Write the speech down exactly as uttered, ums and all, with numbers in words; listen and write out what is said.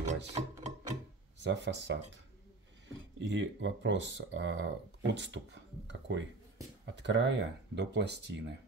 За фасад. И вопрос, отступ какой от края до пластины.